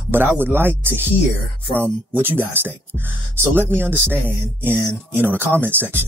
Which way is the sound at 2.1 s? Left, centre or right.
Right.